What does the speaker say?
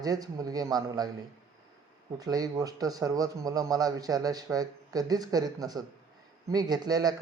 माझेच मुलगे मानू लागले. कुठलीही गोष्ट सर्वच मुलं मला विचारल्याशिवाय कधीच करीत नसत. मी घेतलेल्या.